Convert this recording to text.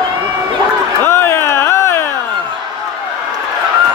Oh yeah, oh yeah!